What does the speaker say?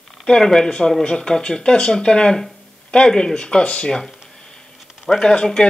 Tervehdys, arvoisat katsojat. Tässä on tänään täydennyskassia. Vaikka tässä lukee